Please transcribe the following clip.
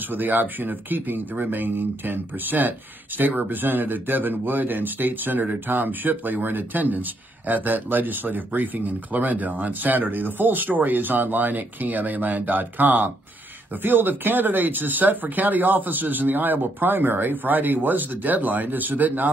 With the option of keeping the remaining 10%. State Representative Devin Wood and State Senator Tom Shipley were in attendance at that legislative briefing in Clarinda on Saturday. The full story is online at KMAland.com. The field of candidates is set for county offices in the Iowa primary. Friday was the deadline to submit